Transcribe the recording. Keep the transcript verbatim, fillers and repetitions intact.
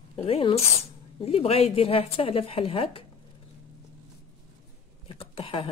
غير نص. اللي بغى يديرها حتى على بحال هاك يقطعها.